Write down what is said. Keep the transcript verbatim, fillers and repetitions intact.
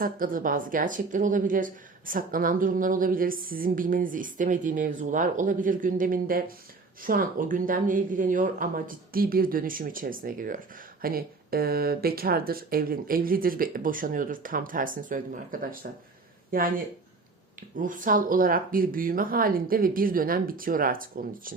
Sakladığı bazı gerçekler olabilir, saklanan durumlar olabilir, sizin bilmenizi istemediği mevzular olabilir gündeminde. Şu an o gündemle ilgileniyor ama ciddi bir dönüşüm içerisine giriyor. Hani e, bekardır, evlen, evlidir, boşanıyordur. Tam tersini söyledim arkadaşlar. Yani ruhsal olarak bir büyüme halinde ve bir dönem bitiyor artık onun için.